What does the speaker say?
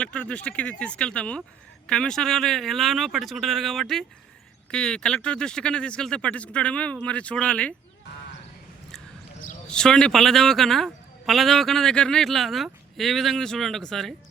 Collector దృష్టికి ఇది తీసుకెళ్తాము. కమిషనర్ గారు ఎలానో పట్టించుకుంటున్నారు కాబట్టి కలెక్టర్ దృష్టికన్నా తీసుకెళ్తే పట్టించుకుంటాడేమో మరి చూడాలి. చూడండి పళ్ళ దవాఖానా దగ్గరనే ఇట్లా అదో ఏ విధంగా చూడండి ఒకసారి.